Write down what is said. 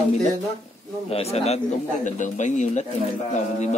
Lít. Rồi sau đó đúng cái định lượng bấy nhiêu lít thì mình bắt đầu mình đi bơm.